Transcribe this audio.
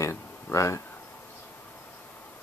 Right?